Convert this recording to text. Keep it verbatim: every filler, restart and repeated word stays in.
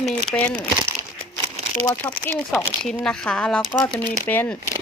มีเป็น ตัว Shopkins สองชิ้นนะคะ แล้วก็จะมีเป็น